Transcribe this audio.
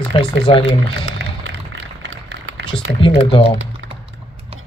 Państwo, zanim przystąpimy do